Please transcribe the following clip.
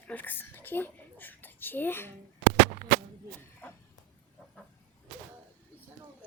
Arkasındaki şuradaki.